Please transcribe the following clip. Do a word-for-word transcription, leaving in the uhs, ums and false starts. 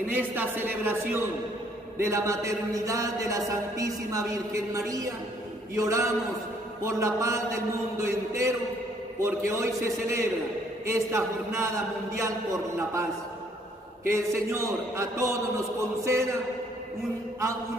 En esta celebración de la maternidad de la Santísima Virgen María, y oramos por la paz del mundo entero, porque hoy se celebra esta Jornada Mundial por la Paz. Que el Señor a todos nos conceda un, un